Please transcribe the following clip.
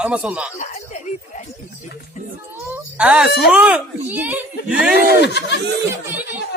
ஆமா சொன்னான். சு. ஏ.